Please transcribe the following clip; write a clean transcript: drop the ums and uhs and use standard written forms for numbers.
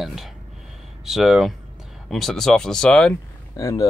So I'm gonna set this off to the side and